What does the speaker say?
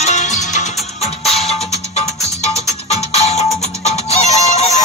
(no speech)